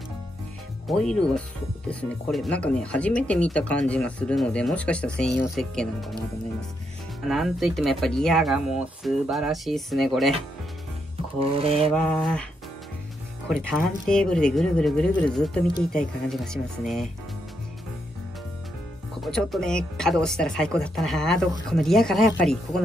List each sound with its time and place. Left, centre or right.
0.8 s speech: centre
7.2 s speech: centre
11.3 s rub: centre
11.9 s speech: centre
13.5 s speech: centre
19.2 s speech: centre